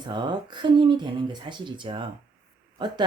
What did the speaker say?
큰 힘이 되는 게 사실이죠. 어떠한